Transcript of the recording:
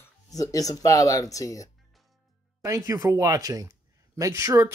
It's a 5 out of 10. Thank you for watching. Make sure